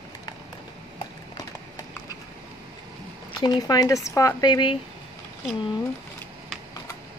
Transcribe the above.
Can you find a spot, baby? Mm.